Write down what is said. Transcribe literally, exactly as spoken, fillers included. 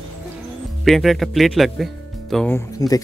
প্রিয়াঙ্কার একটা প্লেট লাগবে, তো।